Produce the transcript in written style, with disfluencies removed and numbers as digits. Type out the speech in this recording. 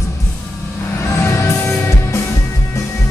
(no speech)